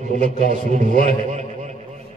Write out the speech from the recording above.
मुल्क का असूल हुआ है।